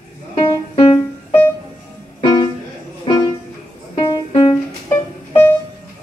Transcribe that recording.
(no speech)